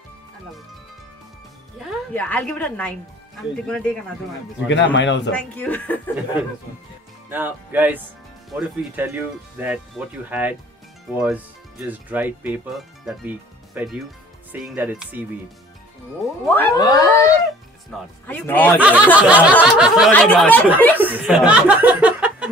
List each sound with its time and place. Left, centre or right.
1.8 s speech: centre
4.6 s speech: left
5.3 s speech: centre
7.2 s speech: centre
16.4 s speech: centre
18.8 s speech: centre
21.0 s speech: centre
21.5 s chuckle: centre